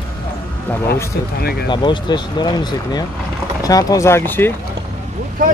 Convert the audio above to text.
Лабовиш треш дора, минус кунем. Чанд тон заргиши?